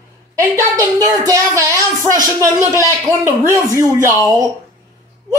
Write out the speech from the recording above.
And got the nerve to have an air freshener look like on the rear view, y'all.